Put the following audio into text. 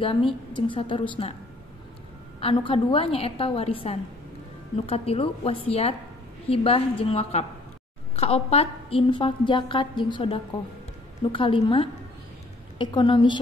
Poligami jeung saterusna. Anu kadua nyaeta warisan. Nu katilu wasiat, hibah jeung wakaf. Kaopat infak, zakat jeung sodakoh. Nu kalima ekonomi.